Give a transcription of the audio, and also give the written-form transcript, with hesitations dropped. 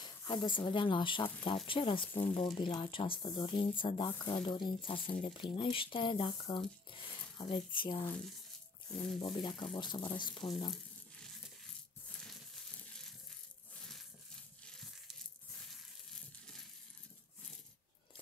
Haideți să vedem la a șaptea ce răspund bobii la această dorință, dacă dorința se îndeplinește, dacă aveți, să vedem bobii dacă vor să vă răspundă.